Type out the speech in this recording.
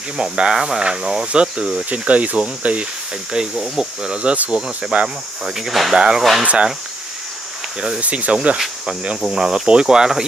Cái mỏm đá mà nó rớt từ trên cây xuống, cây cành cây gỗ mục rồi nó rớt xuống, nó sẽ bám vào những cái mỏm đá nó có ánh sáng thì nó sẽ sinh sống được. Còn những vùng nào nó tối quá, nó ít.